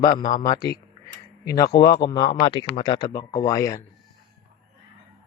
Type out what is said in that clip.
Mga kamatik. Yung nakuha ko, mga kamatik, ang matatabang kawayan.